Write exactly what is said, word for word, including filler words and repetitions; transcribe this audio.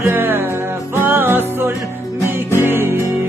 Re, fa, sol, mi, ki.